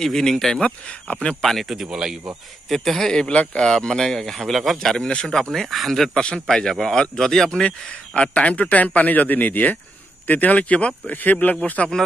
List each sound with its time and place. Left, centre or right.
0.0 s speech: centre
0.6 s speech: left
1.4 s speech: centre
2.7 s speech: centre
4.9 s speech: centre
6.1 s speech: left
6.4 s speech: centre
7.6 s a man's voice: left